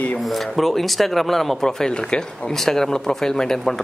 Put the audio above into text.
உங்களை? ப்ரோ, இன்ஸ்டாகிராமில் நம்ம ப்ரொஃபைல் இருக்குது. இன்ஸ்டாகிராமில் ப்ரொஃபைல் மெயின்டைன் பண்ணுறோம்.